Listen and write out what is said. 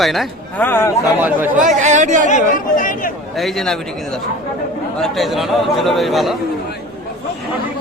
ভাই না? 6 মাস বয়স। এই যে নাভিটি কিন্তু দর্শক, অনেকটাই ঝুলানো, ঝুলো বেশ ভালো।